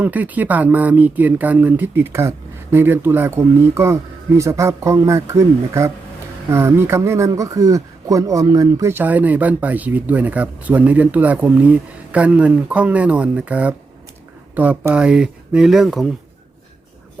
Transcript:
ที่ผ่านมามีเกณฑ์การเงินที่ติดขัด ในเดือนตุลาคมนี้ก็มีสภาพคล่องมากขึ้นนะครับ มีคำแนะนำก็คือควรออมเงินเพื่อใช้ในบ้านปลายชีวิตด้วยนะครับ ส่วนในเดือนตุลาคมนี้การเงินคล่องแน่นอนนะครับ ต่อไปในเรื่องของ